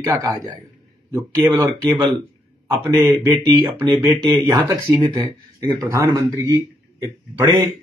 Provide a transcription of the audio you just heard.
क्या कहा जाएगा, जो केवल और केवल अपने बेटी अपने बेटे यहां तक सीमित हैं। लेकिन प्रधानमंत्री जी एक बड़े